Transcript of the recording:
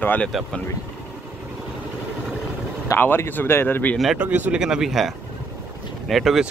करवा लेते हैं अपन भी। टावर की सुविधा इधर भी है, नेटवर्क इशू लेकिन अभी है, नेटवर्क।